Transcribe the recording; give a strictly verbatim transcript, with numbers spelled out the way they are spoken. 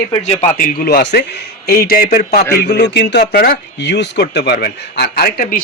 টাইপের যে পাতিলগুলো আছে, এই টাইপের পাতিলগুলো কিন্তু আপনারা ইউজ করতে পারবেন। আর আরেকটা।